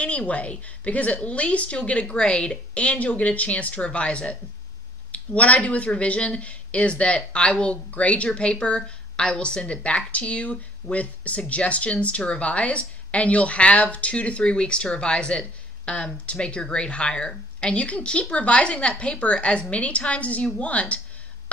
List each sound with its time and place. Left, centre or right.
0.0 s a woman's voice: left